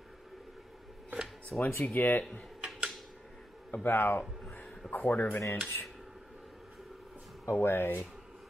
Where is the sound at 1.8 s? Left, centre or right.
Left.